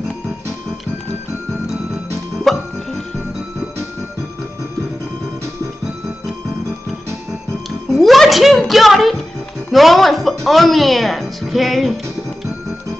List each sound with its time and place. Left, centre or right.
2.5 s music: centre
7.9 s music: centre
9.7 s speech: centre